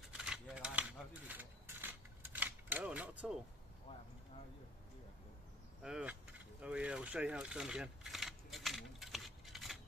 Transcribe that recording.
Yeah, I haven't loaded it yet. Oh, not at all. I haven't. No, you have. Oh yeah, we'll show you how it's done again.